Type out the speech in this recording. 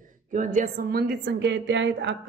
किंवा ज्या संबंधित संख्या आहेत त्या आहेत.